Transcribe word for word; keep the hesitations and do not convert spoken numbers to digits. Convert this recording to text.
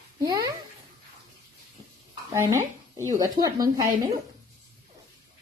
เนี่ยไปไหมไปอยู่กับทวดเมืองไทยไหมลูก